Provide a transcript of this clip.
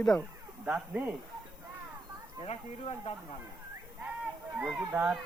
দাও। দাঁত নেই? এরা কি দাঁত ভাঙে? বলছি দাঁত।